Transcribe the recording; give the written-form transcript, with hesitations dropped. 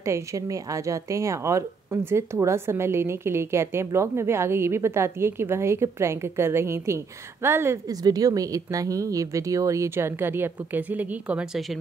Tension में आ जाते हैं और उनसे थोड़ा समय लेने के लिए कहते हैं। ब्लॉग में वे आगे ये भी बताती है कि वह एक प्रैंक कर रही थी। वेल, इस वीडियो में इतना ही। ये वीडियो और ये जानकारी आपको कैसी लगी कमेंट सेक्शन।